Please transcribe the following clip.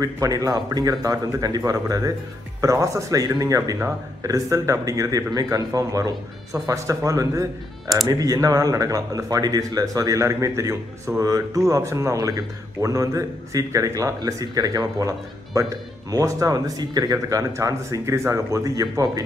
Quit பண்ணிடலாம் அப்படிங்கிற thought வந்து கண்டிப்பாக வரக்கூடாது. ப்ராசஸில் இருந்தீங்க அப்படின்னா ரிசல்ட் அப்படிங்கிறது எப்பவுமே கன்ஃபார்ம் வரும். So first of all வந்து மேபி என்ன வேணாலும் நடக்கலாம் அந்த 40 டேஸில். ஸோ அது எல்லாருக்குமே தெரியும். So 2 option தான் உங்களுக்கு. ஒன்று வந்து சீட் கிடைக்கலாம், இல்லை சீட் கிடைக்காம போகலாம். பட் மோஸ்ட்டாக வந்து சீட் கிடைக்கிறதுக்கான சான்சஸ் இன்க்ரீஸ் ஆக போகுது எப்போ அப்படின்னா.